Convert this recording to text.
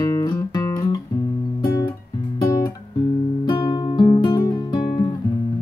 (no speech)